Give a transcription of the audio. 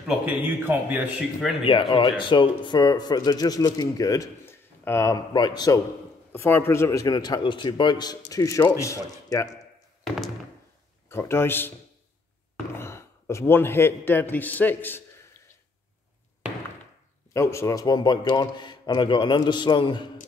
Block it, you can't be able to shoot for anything. Yeah, all right. So for they're just looking good. Right, so the Fire Prism is going to attack those two bikes. Two shots. These bikes. Yeah. Cock dice. That's one hit, deadly 6. Oh, so that's one bike gone. And I got an underslung.